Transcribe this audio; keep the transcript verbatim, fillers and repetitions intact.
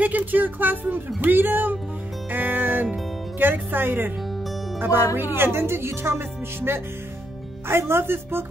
Take them to your classrooms, read them, and get excited about Wow. reading. And then did you tell Miss Schmidt, I love this book.